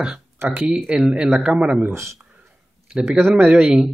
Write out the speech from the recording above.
Aquí en la cámara, amigos. Le picas en medio ahí.